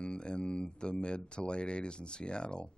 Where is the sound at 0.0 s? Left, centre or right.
Left.